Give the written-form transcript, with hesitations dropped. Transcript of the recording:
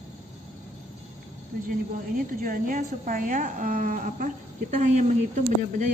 Tujuan dibuang ini tujuannya supaya kita hanya menghitung benda-benda.